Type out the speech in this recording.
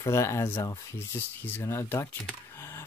For that Azelf. He's gonna abduct you.